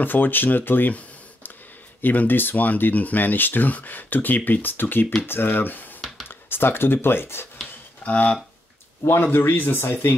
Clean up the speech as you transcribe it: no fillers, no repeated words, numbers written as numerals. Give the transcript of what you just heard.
Unfortunately, even this one didn't manage to keep it stuck to the plate. One of the reasons I think